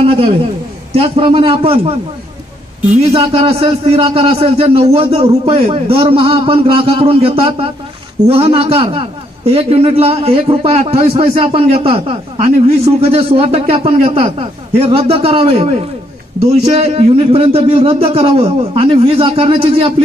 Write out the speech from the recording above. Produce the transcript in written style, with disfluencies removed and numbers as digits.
द्यावे. त्याचप्रमाणे आपण वीज आकार असेल, स्थिर आकार असेल, जे 90 रुपये दरमहा आपण ग्राहकाकडून घेतात, वहन आकार एक युनिटला 1 रुपये 28 पैसे आपण घेतात आणि वीज शुल्क जे 16% आपण घेतात, हे रद्द करावे. 200 युनिट पर्यंत बिल रद्द करावं आणि वीज आकारण्याची जी आपली